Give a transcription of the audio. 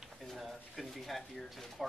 And couldn't be happier to partner.